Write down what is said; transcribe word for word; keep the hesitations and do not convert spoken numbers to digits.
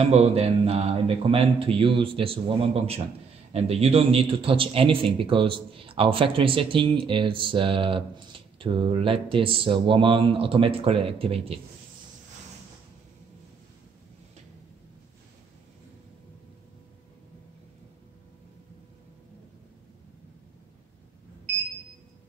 Then uh, I recommend to use this warm on function, and you don't need to touch anything because our factory setting is uh, to let this uh, warm on automatically activated.